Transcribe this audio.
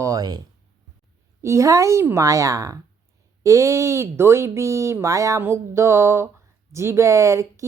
ইহাই মায়া। এই দৈবী মায়ামুগ্ধ জীবের।